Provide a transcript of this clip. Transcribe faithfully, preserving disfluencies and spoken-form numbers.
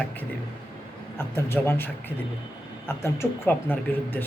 সাক্ষী দিবে, আপনার জবান সাক্ষী দিবে, আপনার চক্ষু আপনার বিরুদ্ধে।